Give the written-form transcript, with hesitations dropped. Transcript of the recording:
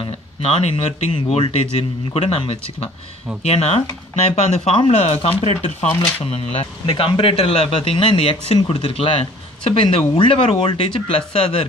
நான் இன்வெர்ட்டிங் வோல்டேஜ்னு கூட நம்ம வச்சுக்கலாம். ஏன்னா நான் இப்போ அந்த ஃபார்மில் கம்பரேட்டர் ஃபார்மில் சொன்னேன்ல, இந்த கம்பரேட்டரில் பார்த்தீங்கன்னா இந்த எக்ஸ்ன்னு கொடுத்துருக்குல. ஸோ இப்போ இந்த உள்ள வர வோல்டேஜ் ப்ளஸ்ஸாக தான்.